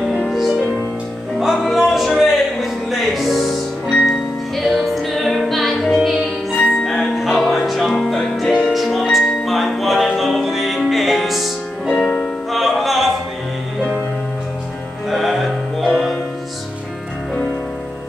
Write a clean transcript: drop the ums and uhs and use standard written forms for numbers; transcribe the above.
Of lingerie with lace, Pilsner by the case, and how I jumped the day trumped my one and only ace. How lovely that was.